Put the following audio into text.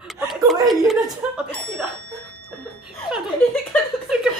ごめん、ゆうなちゃん。お手つきだ。